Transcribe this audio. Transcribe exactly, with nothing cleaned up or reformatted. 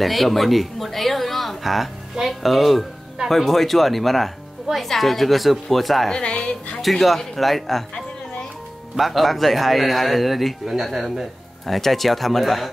两个美女。 Một ấy rồi đúng không? Hả? Ừ, 会不会做你们啊？不会。这这个是菠菜啊。俊哥来啊，bác bác dạy hai hai đứa đi. Đấy, 再教他们吧。